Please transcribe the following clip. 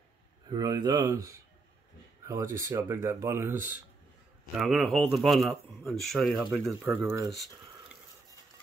It really does. I'll let you see how big that bun is. Now I'm going to hold the bun up and show you how big this burger is.